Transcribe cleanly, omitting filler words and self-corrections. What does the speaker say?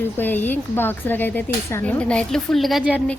పోయాయి. ఇంక బాక్స్ అయితే తీసాను. 2 నైట్లు ఫుల్ గా జర్నీ.